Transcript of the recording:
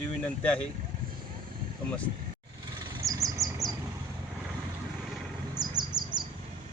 विनंती आहे. नमस्ते.